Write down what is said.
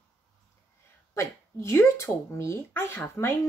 But you told me I have my